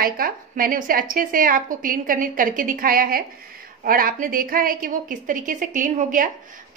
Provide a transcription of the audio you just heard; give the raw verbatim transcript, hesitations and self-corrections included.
का मैंने उसे अच्छे से आपको क्लीन करने करके दिखाया है और आपने देखा है कि वो किस तरीके से क्लीन हो गया।